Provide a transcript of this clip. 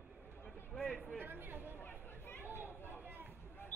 Play, quick.